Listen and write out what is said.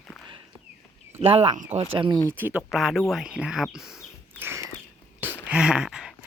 ด้านหลังก็จะมีที่ตกปลาด้วยนะครับ